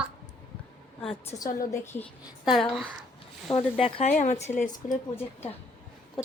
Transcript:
আচ্ছা চলো দেখি, দাঁড়াও তোমাদের দেখাই আমার ছেলে স্কুলের প্রজেক্টটা।